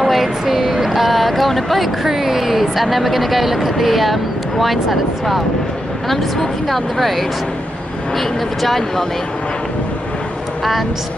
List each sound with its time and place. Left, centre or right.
0.0 s a sound: centre
2.0 s speech: centre
10.6 s vehicle: centre